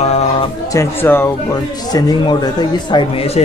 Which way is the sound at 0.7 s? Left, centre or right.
Centre.